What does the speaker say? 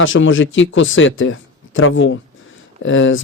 Нашому житті косити траву.